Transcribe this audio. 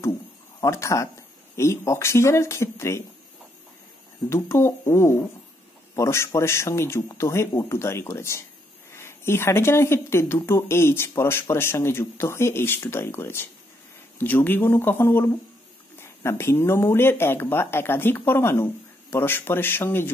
অর্থাৎ এই অক্সিজেনের ক্ষেত্রে দুটো ও পরস্পরের সঙ্গে যুক্ত হয়ে O2 তৈরি করেছে। এই হাইড্রোজেনের ক্ষেত্রে দুটো H পরস্পরের সঙ্গে যুক্ত হয়ে H2 তৈরি করেছে। যৌগিক অণু কখন বলবো না, ভিন্ন মৌলের এক বা একাধিক পরমাণু পরস্পরের সঙ্গে।